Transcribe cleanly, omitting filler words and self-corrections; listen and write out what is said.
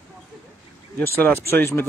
Jeszcze raz przejdźmy do